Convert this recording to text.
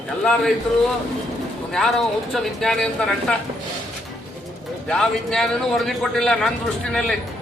ಎಲ್ಲ ರೈತರು ಯಾರೋ ಹುಚ್ಚ ವಿಜ್ಞಾನಿ ಅಂತ ರಟ್ಟ, ಯಾವ ವಿಜ್ಞಾನಿನೂ ವರದಿ ಕೊಟ್ಟಿಲ್ಲ ನನ್ನ ದೃಷ್ಟಿನಲ್ಲಿ.